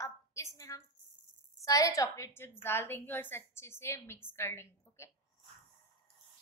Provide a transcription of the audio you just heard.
अब इसमें हम सारे चॉकलेट चिप्स डाल देंगे और इसे अच्छे से मिक्स कर लेंगे। ओके।